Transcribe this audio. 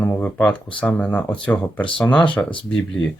Випадку саме на оцього персонажа з Біблії.